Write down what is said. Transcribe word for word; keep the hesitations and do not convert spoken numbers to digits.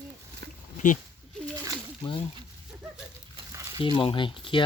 พี่ มึง พี่มองให้เคลียร์